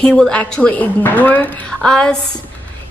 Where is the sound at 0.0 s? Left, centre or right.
Centre.